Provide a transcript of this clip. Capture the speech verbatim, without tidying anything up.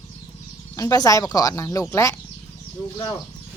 มันไปใส่ประกอดนะลูกและ ลูกแล้ว